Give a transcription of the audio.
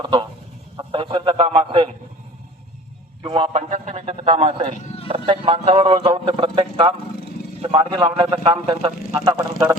करतो. मग तहसीलचं काम असेल किंवा पंचायत समितीचं काम असेल, प्रत्येक माणसाबरोबर जाऊन ते प्रत्येक काम ते मार्गी लावण्याचं काम त्यांचं आतापर्यंत करत.